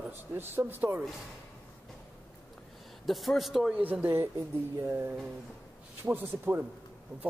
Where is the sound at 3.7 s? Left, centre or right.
Centre.